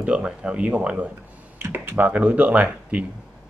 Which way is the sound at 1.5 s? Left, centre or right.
Right.